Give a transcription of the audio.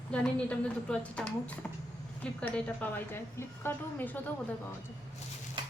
জানি না, এটার মধ্যে দুটো আছে চামচ। ফ্লিপকার্টে এটা পাওয়াই যায়, ফ্লিপকার্টও মেশোতেও বোধহয় পাওয়া যায়।